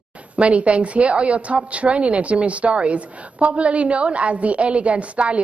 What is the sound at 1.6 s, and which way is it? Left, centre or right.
A woman's voice, right.